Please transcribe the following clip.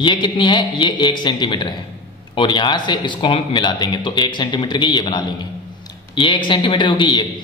ये कितनी है, ये 1 सेंटीमीटर है और यहाँ से इसको हम मिला देंगे तो 1 सेंटीमीटर की ये बना लेंगे। ये 1 सेंटीमीटर होगी ये।